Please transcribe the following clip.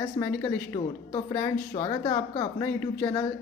S medical store. तो friends, स्वागत है आपका अपना यूट्यूब चैनल।